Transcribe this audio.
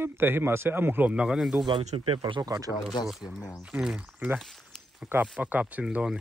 Te hi mahse a mu hlawm dang kan in duh vangin chuan paper saw kah that lo chu le a kap chin dawn.